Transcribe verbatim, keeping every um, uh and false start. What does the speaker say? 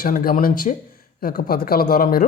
విషయాన్ని గమనించి ఈ యొక్క పథకాల ద్వారా మీరు.